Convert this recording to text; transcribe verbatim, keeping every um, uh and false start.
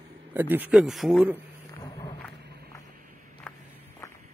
أدي فكا قفور.